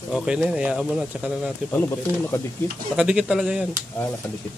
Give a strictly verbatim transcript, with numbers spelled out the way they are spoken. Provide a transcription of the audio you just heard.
Okay na yan, hayaan mo na. Tsaka na natin. Ano ba ito? Nakadikit? Nakadikit talaga yan. Ah, nakadikit.